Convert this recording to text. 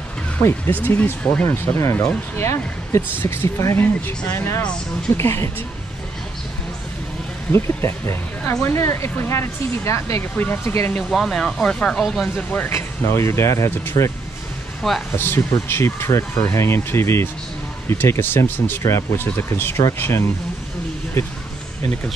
Wait, this TV is $479? Yeah. It's 65 inch. I know. Look at it. Look at that thing. I wonder if we had a TV that big, if we'd have to get a new wall mount or if our old ones would work. No, your dad has a trick. What? A super cheap trick for hanging TVs. You take a Simpson strap, which is a construction, in the